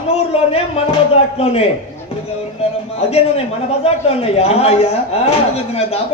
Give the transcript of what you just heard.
ఊర్లోనే, మన బజాట్లోనే. అదేనన్నయ్య, మన బజాట్లో అన్నయ్యా. అన్నయ్యా.